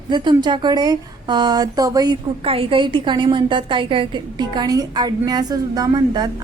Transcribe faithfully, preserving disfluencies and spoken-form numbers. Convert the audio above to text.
जर तुमच्याकडे तवई काही काही ठिकाणी म्हणतात, काही काही ठिकाणी अडण्याचं सुद्धा म्हणतात.